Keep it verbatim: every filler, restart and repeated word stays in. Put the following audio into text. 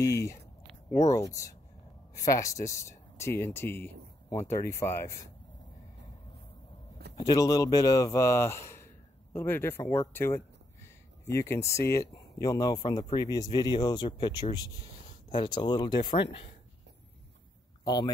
The world's fastest T N T one thirty-five. I did a little bit of uh, a little bit of different work to it. If you can see it, you'll know from the previous videos or pictures that it's a little different. All made.